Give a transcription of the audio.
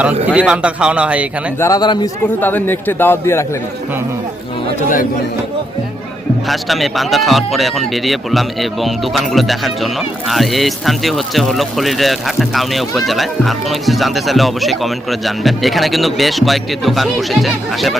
কারণ ফ্রি পান্তা খাওয়ানো হয় এখানে। যারা যারা মিস করছে তাদের নেক্সটে দাওয়াত দিয়ে রাখলেন। হুম হুম। আচ্ছা, যাই হোক, ধন্যবাদ। ফার্স্ট আমি পান্তা খাওয়ার পরে এখন বেরিয়ে পড়লাম এবং দোকানগুলো দেখার জন্য। আর এই স্থানটি হলো খলিলের ঘাট, কাউনিয়া উপজেলায়। আর কোনো কিছু জানতে চাইলে অবশ্যই কমেন্ট করে জানবেন। এখানে কিন্তু বেশ কয়েকটি দোকান বসেছে আশেপাশে।